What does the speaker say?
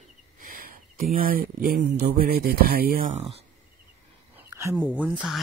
點解影唔到俾你哋睇啊？係滿晒。